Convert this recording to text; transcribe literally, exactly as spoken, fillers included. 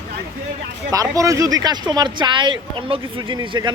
তারপরে যদি কাস্টমার চায় অন্য কিছু জিনিস এখানে।